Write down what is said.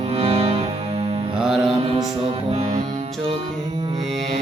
হারানো স্বপন চোখে।